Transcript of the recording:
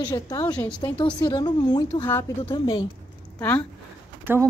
Vegetal, gente, tá entouceirando muito rápido também, tá? Então, vou